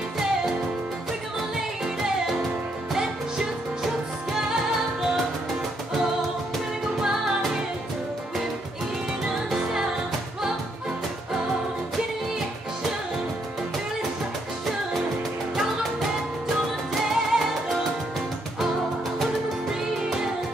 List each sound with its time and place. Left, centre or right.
7.0 s music: centre
9.5 s music: centre
16.9 s music: centre